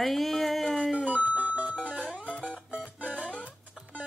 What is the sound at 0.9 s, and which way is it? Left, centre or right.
Music, right.